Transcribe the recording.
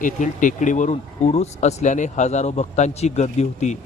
येथील टेकडीवरून उरूस असल्याने हजारो भक्तांची गर्दी होती.